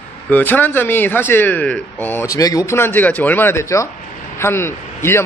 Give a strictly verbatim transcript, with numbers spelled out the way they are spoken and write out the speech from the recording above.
그 천안점이 사실 어, 지금 여기 오픈한 지가 지금 얼마나 됐죠? 한 일 년.